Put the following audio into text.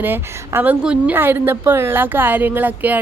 അവൻ കുഞ്ഞായിരുന്നപ്പോൾ ഉള്ള കാര്യങ്ങളൊക്കെയാണ്.